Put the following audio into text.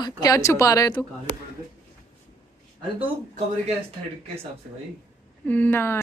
क्या छुपा रहा है तू? काले पर्दे। अरे तो कमरे के एस्थेटिक के हिसाब से भाई। ना।